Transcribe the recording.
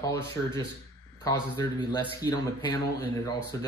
Polisher just causes there to be less heat on the panel, and it also